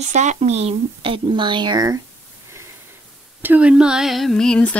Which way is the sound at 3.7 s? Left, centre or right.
Centre.